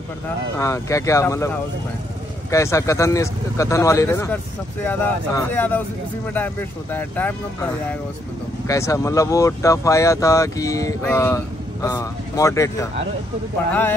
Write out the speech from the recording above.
था। हाँ, क्या क्या मतलब कैसा कथन कथन वाले थे ना? सबसे ज्यादा उसी में टाइम वेस्ट होता है, टाइम कम पड़ जाएगा उसमें तो। कैसा मतलब वो टफ आया था कि मॉडरेट था? पढ़ा है।